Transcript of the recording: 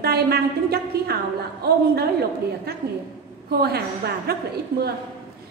Tây mang tính chất khí hậu là ôn đới lục địa khắc nghiệt, khô hạn và rất là ít mưa.